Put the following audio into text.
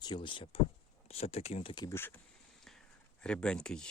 Хотілося б. Все-таки він такий більш рябенький.